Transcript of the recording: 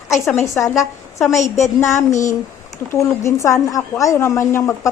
Ay, sa may sala, sa may bed namin. Tutulog din sana ako. Ayaw naman niyang.